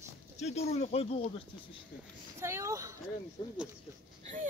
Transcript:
Чи дөрөв нэг гоё буугаа барьчихсан шүү дээ. Сая юу? Арай нэг сонин барьчихсан.